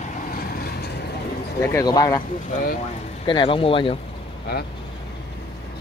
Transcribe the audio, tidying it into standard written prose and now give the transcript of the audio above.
Đấy, cây của bác đó. Cái này bác mua bao nhiêu? Hả?